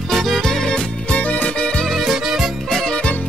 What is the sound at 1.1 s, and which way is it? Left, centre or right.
Music, left.